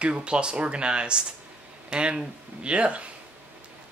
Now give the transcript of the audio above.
Google Plus organized. And yeah.